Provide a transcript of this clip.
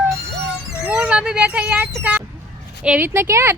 હું મમ્મી બે ખાઈ આંચકા એવી રીતના કે.